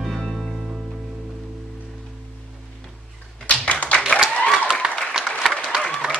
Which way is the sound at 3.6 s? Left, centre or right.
Left.